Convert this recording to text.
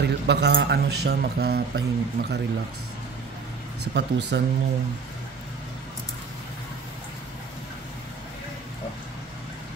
Baka ano siya, maka-relax. Sapatusan mo.